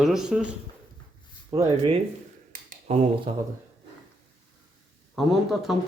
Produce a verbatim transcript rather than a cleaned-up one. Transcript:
Görürsünüz, bura evin hamam otağıdır. Hamam da tam.